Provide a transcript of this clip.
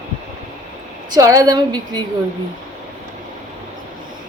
চড়া দামে বিক্রি করবি।